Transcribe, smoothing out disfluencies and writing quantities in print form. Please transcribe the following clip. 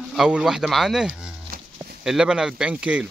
أول واحدة معانا اللبن 40 كيلو.